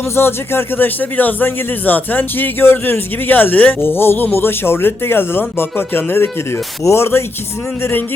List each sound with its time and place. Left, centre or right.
0.2 s a man's voice: left
3.8 s a man's voice: left